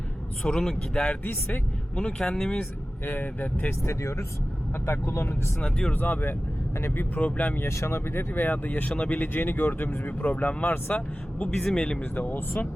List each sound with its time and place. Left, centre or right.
0.4 s speech: centre
1.0 s speech: left
2.0 s speech: centre
3.0 s speech: left
3.7 s speech: left
5.5 s speech: centre
5.9 s speech: left
7.7 s speech: left
11.5 s speech: centre
12.1 s speech: left